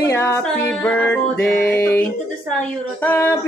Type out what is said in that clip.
Happy birthday. Ito sa Euro. Happy